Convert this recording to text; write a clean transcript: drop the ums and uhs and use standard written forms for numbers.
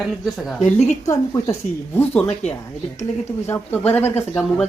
গেছে গা। এর লিগে তো আমি কইতাছি, বুঝছো না কিয়া? এদিক লেগে তুমি যাও তো বেড়াবার গেছে গা মোবাইল।